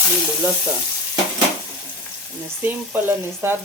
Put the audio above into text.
લીલું લસણ. અને સિમ્પલ અને સાદું.